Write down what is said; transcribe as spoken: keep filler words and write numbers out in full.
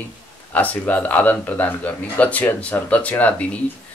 आशीर्वाद आदान प्रदान गर्ने, गच्छे अनुसार दक्षिणा दिने।